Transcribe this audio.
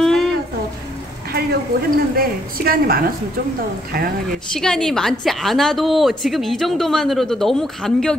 살려서 하려고 했는데 시간이 많았으면 좀 더 다양하게. 시간이 많지 않아도 지금 이 정도만으로도 너무 감격.